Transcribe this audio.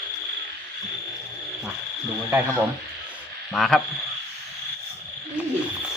มาดูใกล้ๆครับผม มาครับ